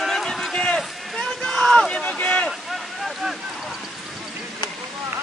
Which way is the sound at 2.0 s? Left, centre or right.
Left.